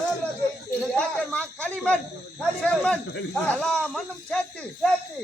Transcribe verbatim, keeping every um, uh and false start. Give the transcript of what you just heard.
தெரியுமா? களிமண், செம்மண், எல்லா மண்ணும் சேர்த்து. சேர்த்து.